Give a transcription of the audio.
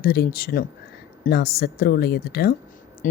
ధరించును. నా శత్రువుల ఎదుట.